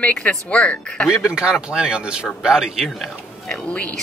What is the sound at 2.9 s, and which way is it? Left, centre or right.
Speech, centre.